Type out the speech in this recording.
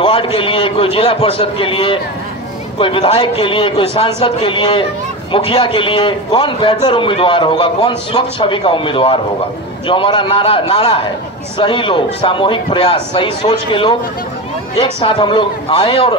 Ward के लिए, कोई जिला परिषद के लिए, कोई विधायक के लिए, कोई सांसद के लिए, मुखिया के लिए, कौन बेहतर उम्मीदवार होगा, कौन स्वच्छ छवि का उम्मीदवार होगा। जो हमारा नारा है, सही लोग, सामूहिक प्रयास, सही सोच के लोग एक साथ हम लोग आए और।